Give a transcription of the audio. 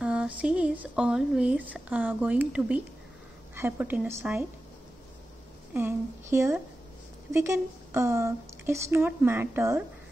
C is always going to be hypotenuse side, and here we can it's not matter.